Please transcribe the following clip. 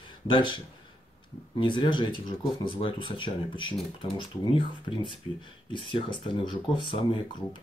Дальше. Не зря же этих жуков называют усачами. Почему? Потому что у них, в принципе, из всех остальных жуков самые крупные.